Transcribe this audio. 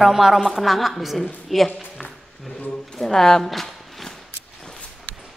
Aroma-aroma kenanga di sini. Iya. Salam.